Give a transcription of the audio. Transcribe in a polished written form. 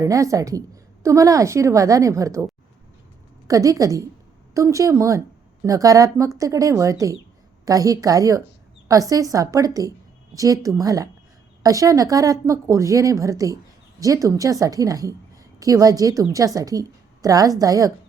करण्यासाठी तुम्हाला आशीर्वादाने भरतो. कधीकधी तुमचे मन नकारात्मकतेकडे वळते. काही कार्य असे सापडते जे तुम्हाला अशा नकारात्मक ऊर्जेने भरते जे तुमच्यासाठी नाही किंवा जे तुमच्यासाठी त्रासदायक.